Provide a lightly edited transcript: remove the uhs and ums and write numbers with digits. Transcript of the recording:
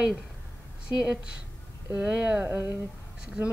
CH اللي هي.